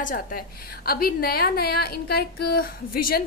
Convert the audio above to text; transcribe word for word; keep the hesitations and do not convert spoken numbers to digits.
जाता है। अभी नया नया इनका एक विजन।